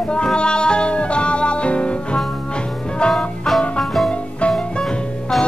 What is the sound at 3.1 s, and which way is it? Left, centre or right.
Music, centre.